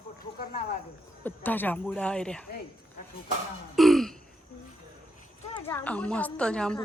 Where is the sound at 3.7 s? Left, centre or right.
Centre.